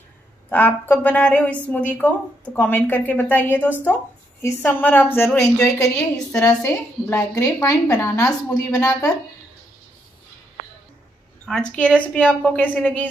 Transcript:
तो आप कब बना रहे हो इस स्मूदी को, तो कमेंट करके बताइए दोस्तों। इस समर आप ज़रूर एंजॉय करिए इस तरह से black grape and banana smoothie बनाकर। आज की रेसिपी आपको कैसी लगी?